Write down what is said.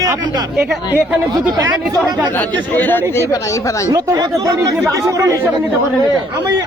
এখানে যদি টাকা নিতে হয়, নতুন হতে দৈনিক নেবে, আপনি কোন হিসাবে নিতে পারেন এটা? আমি।